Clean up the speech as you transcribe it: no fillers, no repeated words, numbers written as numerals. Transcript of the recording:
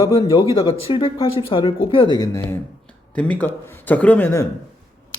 답은 여기다가 784를 곱해야 되겠네. 됩니까? 자, 그러면은.